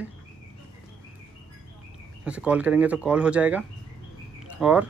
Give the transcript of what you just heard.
ऐसे कॉल करेंगे तो कॉल हो जाएगा। और।